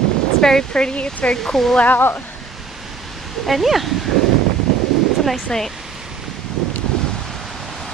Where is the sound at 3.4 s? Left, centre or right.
Centre.